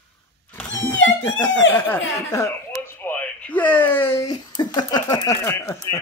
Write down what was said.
Someone's flying true. Yay! Oh, you didn't see.